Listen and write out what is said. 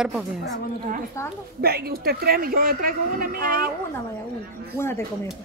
Cuerpo, fíjense. Ve, y usted trae, yo le traigo una mía ahí. Ah, una, vaya, una. Una te comí.